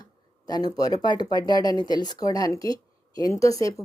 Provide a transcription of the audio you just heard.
తను పొరపాటు పడ్డాడని తెలుసుకోవడానికి ఎంతోసేపు.